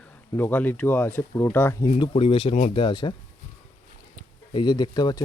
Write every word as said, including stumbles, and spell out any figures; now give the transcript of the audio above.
লোকালিটিও আছে, পুরোটা হিন্দু পরিবেশের মধ্যে আছে। এই যে দেখতে পাচ্ছেন।